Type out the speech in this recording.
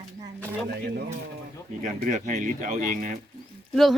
อะไรกันเนาะ มีการเลือกให้หรือจะเอาเองนะครับ เลือก